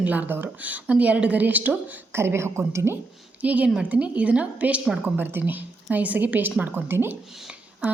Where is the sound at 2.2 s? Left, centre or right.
Right.